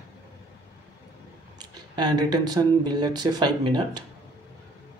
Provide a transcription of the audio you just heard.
And retention will, let's say 5 minutes.